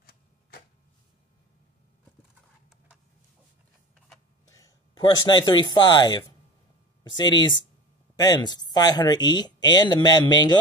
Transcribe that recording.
Porsche 935, Mercedes-Benz 500e, and the Mad Mango.